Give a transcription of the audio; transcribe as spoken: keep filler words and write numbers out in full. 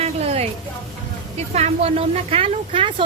ากเลย ที่ฟาร์มวัวนมนะคะ ลูกค้าส